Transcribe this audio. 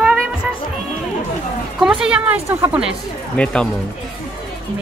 Vemos así. ¿Cómo se llama esto en japonés? Metamon.